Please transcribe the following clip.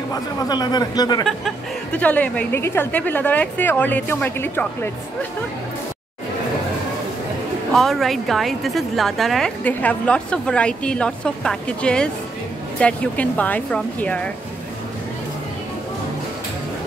तो चलो भाई लेके चलते हैं फिर लदारैक से और लेते हैं उमर के लिए chocolates. Alright guys, this is Läderach. They have lots of variety, lots of packages that you can buy from here.